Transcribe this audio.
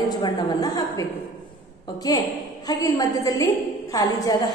ಬಣ್ಣವನ್ನ ಹಾಕಬೇಕು. ಓಕೆ, ಹಾಗೆ ಇಲ್ಲಿ ಮಧ್ಯದಲ್ಲಿ ಖಾಲಿ ಜಾಗ.